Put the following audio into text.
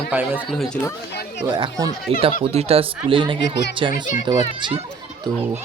Primary স্কুলে হয়েছিল। তো এখন এটা প্রতিটা স্কুলেই নাকি হচ্ছে আমি শুনতে পাচ্ছি। তো।